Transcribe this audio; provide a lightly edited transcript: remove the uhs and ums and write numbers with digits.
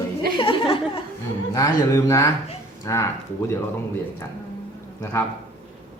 นะอย่าลืมนะ โอ้เดี๋ยวเราต้องเรียนกัน นะครับ